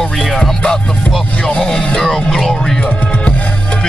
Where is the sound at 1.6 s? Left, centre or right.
Centre.